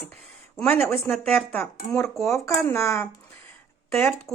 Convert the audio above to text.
У мене ось натерта морковка на тертку.